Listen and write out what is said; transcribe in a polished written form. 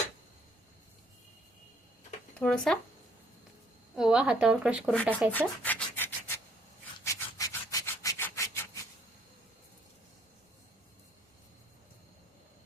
थोडासा ओवा हातावर क्रश करून टाकायचा.